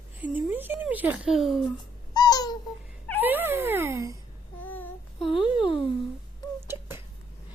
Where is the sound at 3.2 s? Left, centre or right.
Centre.